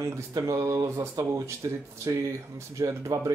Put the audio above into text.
Kdy jste měl za stavu 4-3, myslím, že dva.